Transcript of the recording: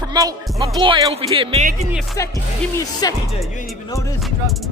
Promote my boy over here, man. Give me a second. Give me a second. DJ, you ain't even know this. He dropped the new